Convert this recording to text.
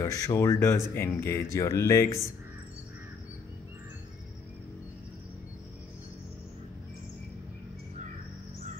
Your shoulders, engage your legs.